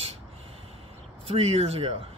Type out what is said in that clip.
3 years ago.